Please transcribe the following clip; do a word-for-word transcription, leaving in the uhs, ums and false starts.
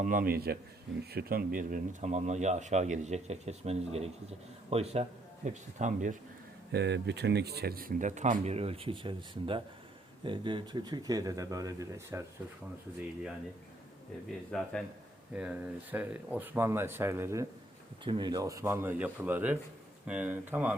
Tamamlamayacak. Sütun birbirini tamamla, ya aşağı gelecek ya kesmeniz gerekecek. Oysa hepsi tam bir e, bütünlük içerisinde, tam bir ölçü içerisinde. E, Türkiye'de de böyle bir eser söz konusu değil yani. E, bir zaten e, Osmanlı eserleri tümüyle Osmanlı yapıları e, tamamen.